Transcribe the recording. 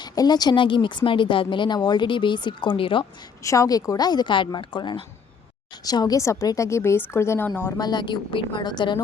ಎಲ್ಲ ಚೆನ್ನಾಗಿ ಮಿಕ್ಸ್ ಮಾಡಿದ್ದಾದಮೇಲೆ ನಾವು ಆಲ್ರೆಡಿ ಬೇಯಿಸಿಟ್ಕೊಂಡಿರೋ ಶಾವಿಗೆ ಕೂಡ ಇದಕ್ಕೆ ಆ್ಯಡ್ ಮಾಡ್ಕೊಳ್ಳೋಣ. ಶಾವಿಗೆ ಸಪ್ರೇಟಾಗಿ ಬೇಯಿಸ್ಕೊಳ್ದೆ ನಾವು ನಾರ್ಮಲಾಗಿ ಉಪ್ಪಿಟ್ಟು ಮಾಡೋ ಥರನೂ.